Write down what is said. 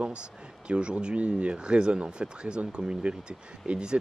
Qui aujourd'hui résonne, en fait, résonne comme une vérité. Et il disait